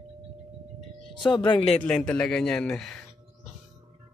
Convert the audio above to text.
Sobrang late line talaga niyan.